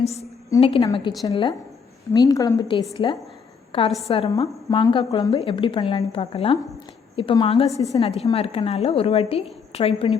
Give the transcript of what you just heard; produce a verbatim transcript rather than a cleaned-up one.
இன்றைக்கி நம்ம கிச்சனில் மீன் குழம்பு டேஸ்ட்டில் காரசாரமாக மாங்காய் குழம்பு எப்படி பண்ணலான்னு பார்க்கலாம். இப்போ மாங்காய் சீசன் அதிகமாக இருக்கனால ஒரு வாட்டி ட்ரை பண்ணி.